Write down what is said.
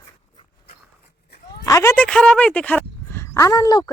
अगं ते खराब आहे, ते खराब. आणा ना लवकर.